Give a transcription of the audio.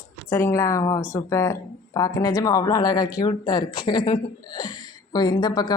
சரிங்களா? சூப்பர். பார்க்க நிஜமாக அவ்வளோ அழகாக க்யூட்டாக இருக்குது. இந்த பக்கம்.